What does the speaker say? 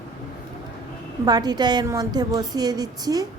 বাটিটা এর মধ্যে বসিয়ে দিচ্ছি।